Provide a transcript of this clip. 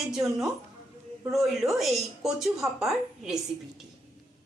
এর জন্য রইল এই কচু ভাপার রেসিপিটি।